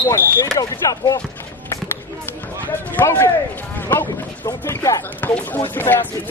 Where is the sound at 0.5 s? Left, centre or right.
Left.